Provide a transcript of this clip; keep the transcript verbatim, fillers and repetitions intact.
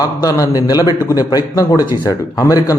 వాగ్దానాన్ని నిలబెట్టుకునే ప్రయత్నం కూడా చేశాడు. అమెరికన్.